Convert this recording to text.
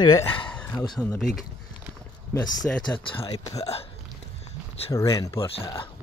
Anyway, out on the big Meseta type terrain, but